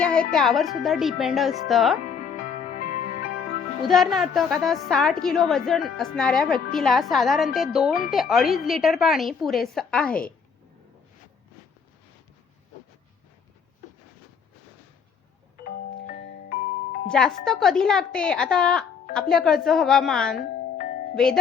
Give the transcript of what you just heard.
आहे त्यावर सुद्धा डिपेंड असतं. उदाहरणार्थ आता 60 किलो वजन असणाऱ्या व्यक्तीला साधारण ते 2 ते 2.5 लिटर पाणी पुरेसं आहे. जास्त कधी लागते? आता आपल्याकडचं हवामान, वेदर.